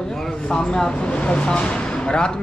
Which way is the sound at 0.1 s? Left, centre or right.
Centre.